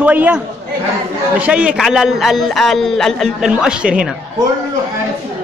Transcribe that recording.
شوية نشيك على المؤشر هنا. كله.